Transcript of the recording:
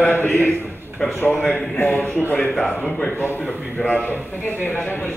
Di persone un po' su con l'età, dunque il compito più ingrato.